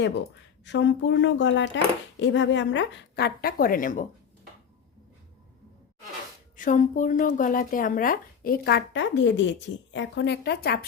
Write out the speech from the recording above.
দেব। সম্পূর্ণ গলাটা এভাবে আমরা কাটটা করে নেব। সম্পূর্ণ গলাতে আমরা এই কাটটা দিয়ে দিয়েছি। এখন একটা চাপ।